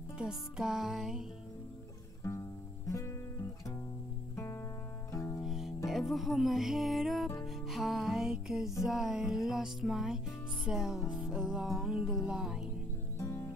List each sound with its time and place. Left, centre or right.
0.2 s music: centre
2.9 s guitar: left
4.4 s music: left
5.4 s music: centre
13.2 s music: left